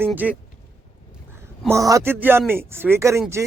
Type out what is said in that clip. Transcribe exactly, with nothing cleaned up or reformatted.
మా ఆతిథ్యాన్ని స్వీకరించి.